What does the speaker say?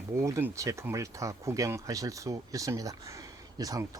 모든 제품을 다 구경하실 수 있습니다. 이상.